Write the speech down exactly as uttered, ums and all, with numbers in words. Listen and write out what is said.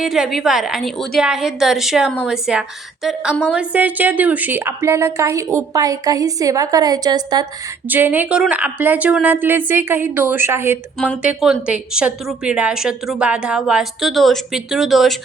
रविवार आणि उद्या आहे दर्श अमावस्या. तर अमावस्याच्या दिवशी आपल्याला काही उपाय, काही सेवा करायच्या असतात, जेणेकरून आपल्या जीवनातले जे काही दोष आहेत, मग ते कोणते, शत्रुपीडा, शत्रुबाधा, वास्तुदोष, पितृदोष.